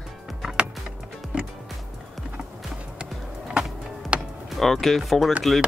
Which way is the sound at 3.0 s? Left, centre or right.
Centre.